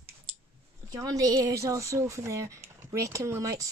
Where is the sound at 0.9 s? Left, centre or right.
Right.